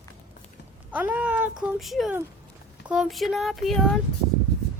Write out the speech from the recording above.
Ana komşuyum. Komşu ne yapıyorsun?